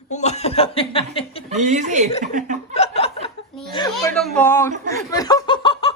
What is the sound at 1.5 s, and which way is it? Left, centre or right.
Speech, right.